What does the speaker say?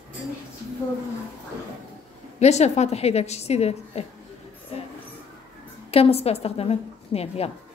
ليش فاتح إيدك؟ شو يصير؟ إيه. كم اصبع استخدمت؟ اثنين. يلا.